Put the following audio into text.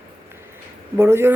বড়জোর।